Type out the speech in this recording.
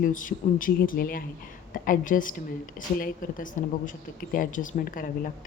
स्लीव्सची उंची घेतलेली आहे. तर ॲडजस्टमेंट शिलाई करत असताना बघू शकता किती ॲडजस्टमेंट करावी लागते.